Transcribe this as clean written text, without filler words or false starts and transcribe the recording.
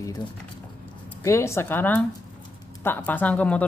Gitu. Oke, sekarang tak pasang ke motor.